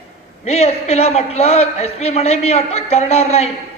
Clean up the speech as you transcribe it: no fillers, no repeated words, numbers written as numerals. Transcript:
मी एसपीला म्हटलं, एसपी म्हणे मी अटक करणार नाही.